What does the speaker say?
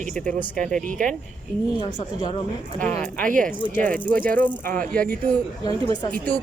Kita teruskan tadi kan. Ini yang satu jarum eh. Ada yang yes, dua jarum. Dua jarum, yang itu Yang itu besar. Itu.